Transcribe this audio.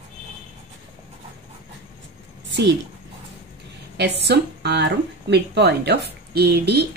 CD. എസും ആറും mid point of AD.